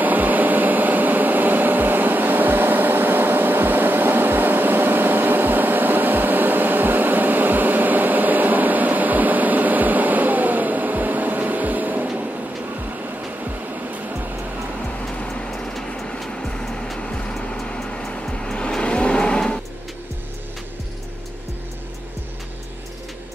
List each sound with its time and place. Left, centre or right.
0.0 s a sound: right
13.4 s music: right
15.5 s vehicle: centre
16.2 s music: centre
17.6 s vehicle: centre